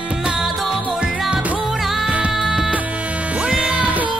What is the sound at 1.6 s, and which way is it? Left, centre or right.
Music, centre.